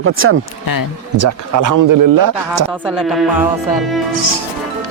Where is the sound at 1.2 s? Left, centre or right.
Right.